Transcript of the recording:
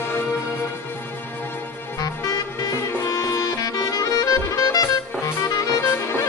(no speech)